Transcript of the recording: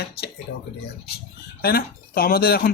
যাচ্ছে, এটাও কেটে যাচ্ছে, তাই না? তো আমাদের এখন।